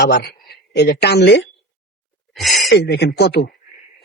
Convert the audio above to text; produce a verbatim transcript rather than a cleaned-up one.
আবার এই যে টানলে এই দেখেন কত।